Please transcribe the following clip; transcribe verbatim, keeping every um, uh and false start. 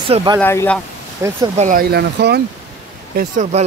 עשר בלילה, עשר בלילה, נכון? עשר בלילה.